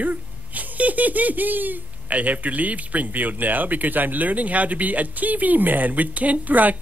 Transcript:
I have to leave Springfield now because I'm learning how to be a TV man with Kent Brockman.